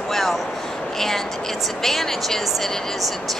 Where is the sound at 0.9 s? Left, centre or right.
Centre.